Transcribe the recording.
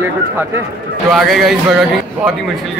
कुछ खाते हैं। तो आ गए guys burger king, बहुत ही मुश्किल।